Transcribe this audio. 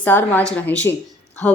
વિસ્તારમાં જ રહે છે.